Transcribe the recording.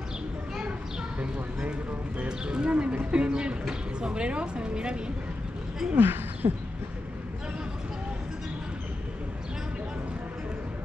Tengo negro, verde. Mira, me mira bien el sombrero, se me mira bien.